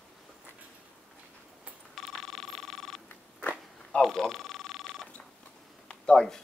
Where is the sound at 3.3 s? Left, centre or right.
Left.